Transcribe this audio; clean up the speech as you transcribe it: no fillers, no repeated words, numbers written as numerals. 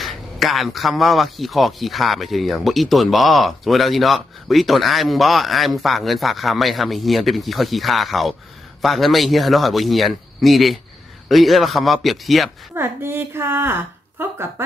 ການຄຳເວົ້າວ່າຂີ້ຂໍ້ຂີ້ຂ້າໝາຍເຖິງຫຍັງ? ບໍ່ອີ່ຕົນບໍ່? ສົມມຸດວ່າຊີ້ເນາະ ບໍ່ອີ່ຕົນອ້າຍມຶງບໍ່? ອ້າຍມຶງຝາກເງິນຝາກຄຳມາໃຫ້ຮ່ຳໃຫ້ຮຽນ ໄປເປັນຂີ້ຂໍ້ຂີ້ຂ້າເຂົາ ຝາກເງິນມາໃຫ້ຮຽນ ເຮົາບໍ່ຮຽນ ນີ້ເດ້ ເອີ້ນວ່າຄຳເວົ້າປຽບທຽບ. สวัสดีค่ะ พบกับป้า